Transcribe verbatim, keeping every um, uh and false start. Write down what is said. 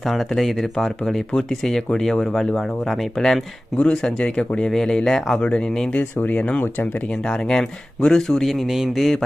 ஸ்தானத்தில் எதிர்பார்ப்புகளை பூர்த்தி செய்யக்கூடிய ஒரு வலுவான ஒரு அமைப்பில் குரு சஞ்சரிக்கக்கூடிய வேளையில் அவருடன் இணைந்து சூரியனும் உச்சம் பெறுகின்றாருங்க. குரு சூரியன் இணைந்து.